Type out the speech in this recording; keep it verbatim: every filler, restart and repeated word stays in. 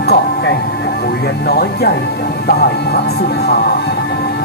เกาะแก่งเกวียนน้อยใหญ่ใต้พระสุธา